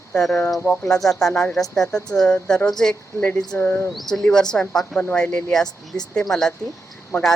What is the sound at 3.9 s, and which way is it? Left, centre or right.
Speech, centre.